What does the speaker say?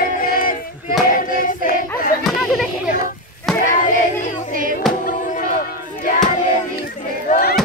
Pierdes el camino, ya le diste uno, ya le diste dos.